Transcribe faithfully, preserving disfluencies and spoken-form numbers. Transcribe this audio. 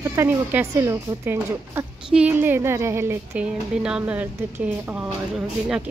पता नहीं वो कैसे लोग होते हैं जो अकेले ना रह लेते हैं बिना मर्द के और बिना।